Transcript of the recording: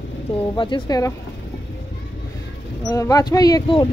तो वाचेस वगैरह, वॉच भाई एक दो और।